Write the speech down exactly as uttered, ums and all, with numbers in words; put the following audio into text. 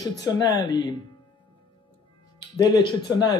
Eccezionali, delle eccezionali.